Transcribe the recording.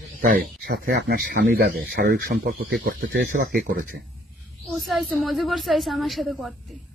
তাই সাথে আপনার স্বামী বাদে শারীরিক সম্পর্ক কে করতে চেয়েছে বা কে করেছে? ও চাইছে, মজিবর চাইছে আমার সাথে করতে।